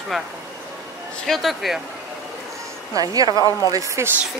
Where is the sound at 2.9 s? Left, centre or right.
Right.